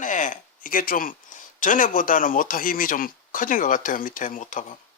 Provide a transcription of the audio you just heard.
이게 좀 전에보다는 모터 힘이 좀 커진 것 같아요. 밑에 모터가.